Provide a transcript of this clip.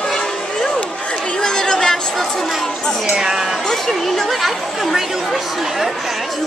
Are you a little bashful tonight? Yeah. Well, here, you know what? I can come right over here. Okay. Do you